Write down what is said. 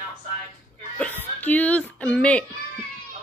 Excuse me.